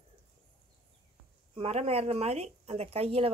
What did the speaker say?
மரம் ஏறுற மாதிரி அந்த கையில்.